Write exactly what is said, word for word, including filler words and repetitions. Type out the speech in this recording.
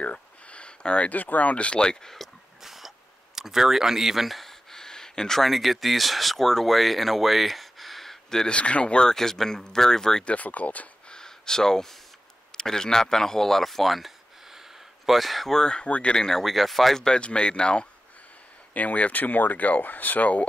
Here. All right, this ground is like very uneven, and trying to get these squared away in a way that is gonna work has been very, very difficult. So it has not been a whole lot of fun, but we're, we're getting there. We got five beds made now, and we have two more to go. So.